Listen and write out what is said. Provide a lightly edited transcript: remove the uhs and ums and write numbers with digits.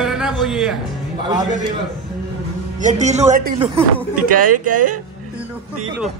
ना वो ये है भाभी का देवर। ये टीलू है, टीलू। क्या है, क्या है? टीलू। टीलू।